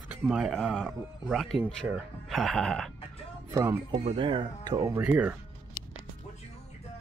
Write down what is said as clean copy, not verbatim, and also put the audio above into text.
My rocking chair, from over there to over here.